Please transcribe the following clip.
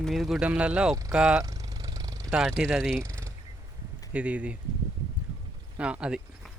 మీది గుడ్డంలలో ఒక్క తాటిది అది ఇది ఇది అది.